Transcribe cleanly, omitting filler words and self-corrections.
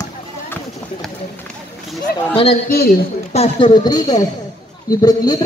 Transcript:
Mananquil, pass to Rodriguez. Libre-libre.